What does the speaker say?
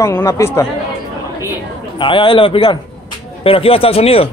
Una pista. Ahí le voy a explicar. Pero aquí va a estar el sonido.